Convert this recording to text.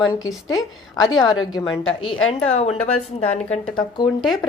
మనకి ఇస్తే అది ఆరోగ్యం అంట. ఈ ఎండ ఉండవలసిన దానికంటే తక్కువ ఉంటే.